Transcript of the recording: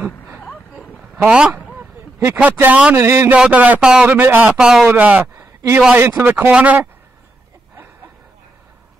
Huh? He cut down and he didn't know that I followed him. Followed Eli into the corner.